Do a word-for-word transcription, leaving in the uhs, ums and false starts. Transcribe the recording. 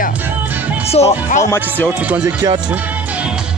So How, how much is your outfit? Tuanze kiatu.